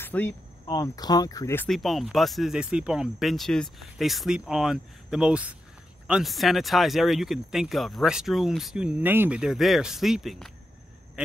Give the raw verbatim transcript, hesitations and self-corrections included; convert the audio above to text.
Sleep on concrete. They sleep on buses. They sleep on benches. They sleep on the most unsanitized area you can think of. Restrooms, you name it. They're there sleeping.